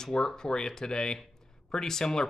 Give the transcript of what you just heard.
Work for you today. Pretty similar.